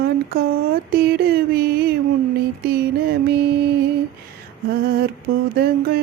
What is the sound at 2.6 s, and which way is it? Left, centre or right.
Mantra, right.